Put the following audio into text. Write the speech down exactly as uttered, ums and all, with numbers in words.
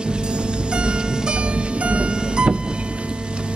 (no speech)